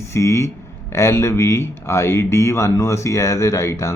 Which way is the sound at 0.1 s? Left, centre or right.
Left.